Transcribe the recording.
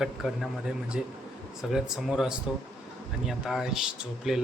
Cut करण्यामध्ये म्हणजे सगळ्यात समोर असतो. आणि आता अंश झोपलेला.